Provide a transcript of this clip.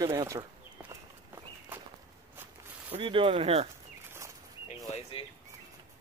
Good answer. What are you doing in here? Being lazy.